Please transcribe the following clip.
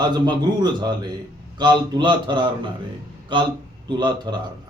आज मगरूर झाले, काल तुला थरारणारे, काल तुला थरारणारे.